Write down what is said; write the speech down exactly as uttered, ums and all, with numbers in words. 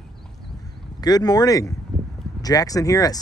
Good morning. Jackson here at